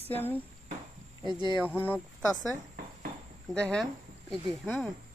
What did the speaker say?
আমি এই যে অহন আছে দেখেন এটি।